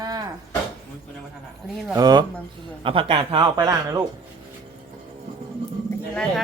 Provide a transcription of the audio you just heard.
อุ้ยคุณนำมาทางหลัง วันนี้ เออ เอาผักกาดขาวออกไปล่างนะลูก ไปกินไร